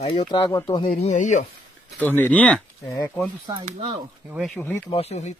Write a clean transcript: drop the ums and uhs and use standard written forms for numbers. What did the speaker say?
Aí eu trago uma torneirinha aí, ó. Torneirinha? É, quando sair lá, ó, eu encho os litros, mostro os litros.